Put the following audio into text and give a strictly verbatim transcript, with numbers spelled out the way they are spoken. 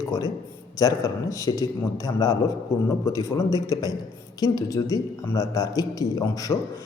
করে, যার কারণে সেটির মধ্যে আমরা আলোর পূর্ণ প্রতিফলন দেখতে পাই না। কিন্তু যদি আমরা তার একটি অংশ।